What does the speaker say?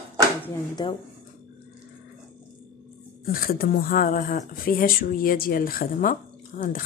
غادي نبداو نخدموها، راها فيها شوية ديال الخدمة.